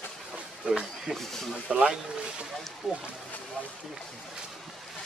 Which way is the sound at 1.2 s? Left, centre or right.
Centre.